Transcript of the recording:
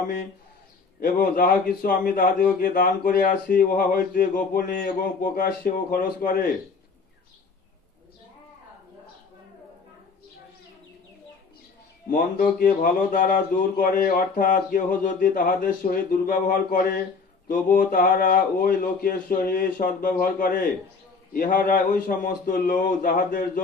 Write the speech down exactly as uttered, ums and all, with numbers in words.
আমি এবং যাহা কিছু আমি তাহাদিগকে দান করিয়াছি, উহা হইতে গোপনে এবং প্রকাশ্যেও খরচ করে। মন্দকে ভালো দ্বারা দূর করে, অর্থাৎ কেহ যদি তাহাদের সহিত দুর্ব্যবহার করে, তবুও তাহারা ওই লোকের সহিত সদ্ব্যবহার করে। ইহারা ওই সমস্ত লোক যাহাদের।